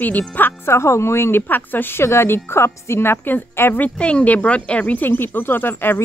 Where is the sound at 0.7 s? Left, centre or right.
Left.